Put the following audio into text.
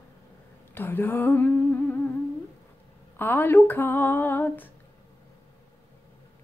Tadam! Alucard!